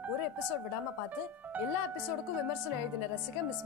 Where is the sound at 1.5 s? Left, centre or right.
Right.